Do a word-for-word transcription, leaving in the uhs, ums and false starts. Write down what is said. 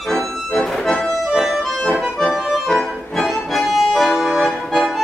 (no speech)